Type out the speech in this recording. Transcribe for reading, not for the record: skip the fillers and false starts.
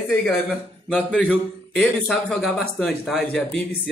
É isso aí, galera. Nosso primeiro jogo. Ele sabe jogar bastante, tá? Ele já é bem viciado.